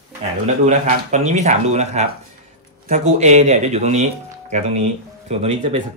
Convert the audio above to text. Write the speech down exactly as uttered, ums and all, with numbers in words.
อ่าดูนะดูนะครับ ตอนนี้มีสามรูนะครับ สกรู A เนี่ยจะอยู่ตรงนี้กับตรงนี้ ส่วนตรงนี้จะเป็น